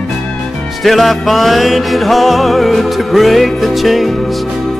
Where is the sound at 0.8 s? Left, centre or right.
Centre.